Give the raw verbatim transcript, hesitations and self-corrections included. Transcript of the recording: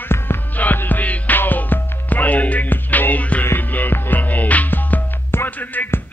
Charging these hoes. Hoes, hoes ain't nothing but hoes. What the niggas